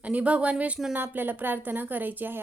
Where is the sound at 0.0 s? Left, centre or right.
Right.